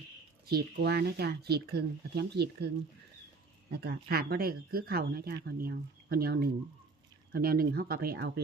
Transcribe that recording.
ขีดกว่านะจ้าขีดครึ่งกระเทียมขีดครึ่ง แล้วก็ขาดบ่ได้ก็คือข้าวนะจ้าข้าวเหนียวข้าวเหนียวหนึ่ง ข้าวเหนียวหนึ่งเขาก็ไปเอาไป